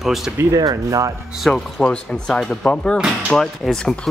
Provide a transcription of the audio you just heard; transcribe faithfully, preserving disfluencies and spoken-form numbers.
Supposed to be there and not so close inside the bumper, but it's completely